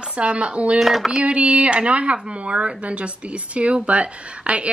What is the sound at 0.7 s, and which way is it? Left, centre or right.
Speech, centre.